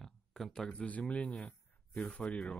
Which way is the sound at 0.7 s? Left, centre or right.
Left.